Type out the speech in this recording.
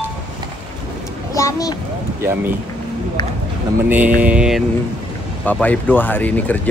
Yummy. Yummy. Nemenin Papa Ibnu hari ini kerja.